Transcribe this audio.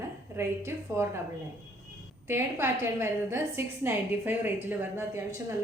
Rate 499. Third pattern വരുന്നത് 695 റേറ്റിൽ വരുന്ന അത്യാവശ്യം നല്ല.